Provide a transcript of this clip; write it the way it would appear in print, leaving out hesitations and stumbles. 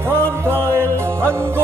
Canta el tango.